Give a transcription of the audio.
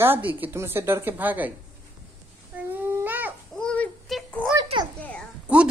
दी कि तुम उससे डर के भाग आई? मैं उल्टे कूद गया। कूद।